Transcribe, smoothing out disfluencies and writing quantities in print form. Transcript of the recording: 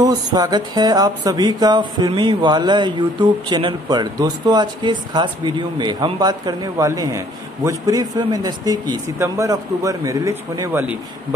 तो स्वागत है आप सभी का फिल्मी वाला यूट्यूब चैनल पर। दोस्तों, आज के इस खास वीडियो में हम बात करने वाले हैं भोजपुरी फिल्म इंडस्ट्री की सितंबर अक्टूबर में रिलीज होने वाली।